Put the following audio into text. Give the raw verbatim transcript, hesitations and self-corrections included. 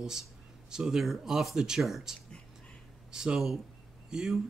So they're off the charts. So you